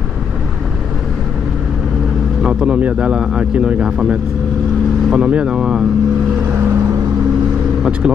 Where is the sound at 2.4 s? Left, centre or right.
Centre.